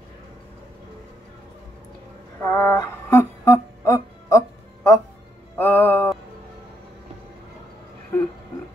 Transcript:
Ha ha ha ha ha ha.